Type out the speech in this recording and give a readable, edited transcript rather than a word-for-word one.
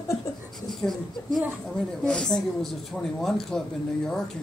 He can, Yeah. I mean, I think it was a 21 club in New York.